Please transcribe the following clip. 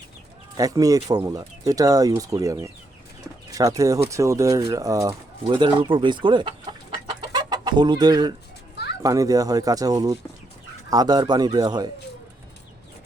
Acme egg formula, এটা use করি আমি। সাথে হচ্ছে ওদের ওয়েদারের উপর বেস করে হলুদের পানি দেওয়া হয়, কাঁচা হলুদ, আদার পানি দেওয়া হয়।